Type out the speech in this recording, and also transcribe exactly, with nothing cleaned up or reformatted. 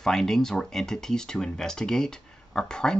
Findings or entities to investigate are primarily